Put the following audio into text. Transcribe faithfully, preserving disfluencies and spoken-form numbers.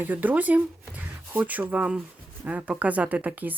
Друзі, хочу вам показати такий